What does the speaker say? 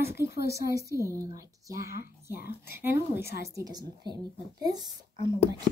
Asking for a size 3, and you're like, yeah. And normally size 3 doesn't fit me, but this, I'm gonna let you.